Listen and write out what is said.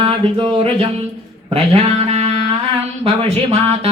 విగోరజం ప్రజానాం భవసి మాతా.